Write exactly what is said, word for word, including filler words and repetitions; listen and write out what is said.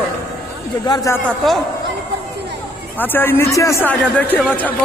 जो घर जाता तो। अच्छा, नीचे से आ गया, देखिए बच्चा।